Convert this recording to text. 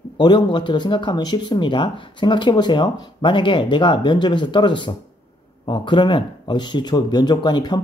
어려운 것 같아도 생각하면 쉽습니다. 생각해보세요. 만약에 내가 면접에서 떨어졌어. 그러면 어씨, 저 면접관이